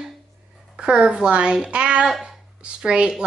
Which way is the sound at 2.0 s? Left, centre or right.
Centre.